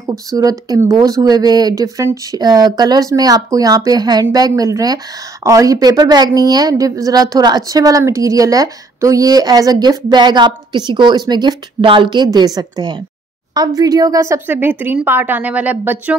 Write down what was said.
खूबसूरत एम्बोज हुए हुए डिफरेंट कलर्स में आपको यहाँ पे हैंड बैग मिल रहे हैं। और ये पेपर बैग नहीं है, ज़रा थोड़ा अच्छे वाला मटेरियल है, तो ये as a gift bag आप किसी को इसमें गिफ्ट डाल के दे सकते हैं। अब वीडियो का सबसे बेहतरीन पार्ट आने वाला है बच्चों।